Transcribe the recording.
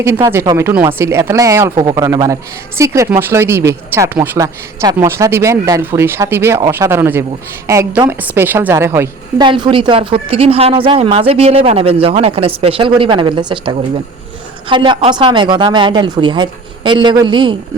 কিন্তু আজ টমেটো ন আছিল, এতলাই আঁই অল্প উপকরণে বানাইর। সিক্রেট মশলা অইলদে ইবে, চাট মশলা। চাট মশলা দিবেন, ডাইল ফুরির স্বাদ ইবে অসাধারণ অই যাইবো। একদম স্পেশাল যারে হয়। ডাইল ফুরি তো আর ফত্তিদিন হা ন যায়, মাঝে বিয়েলে বানাইবেন যহন এক্কান স্পেশাল গরি বানাইবাল্লাই চেষ্টা গরিবেন। হাইল্লা অসামে গদামে আঁই ডাইল ফুরি হাইর। এইল্লে গইল্লে।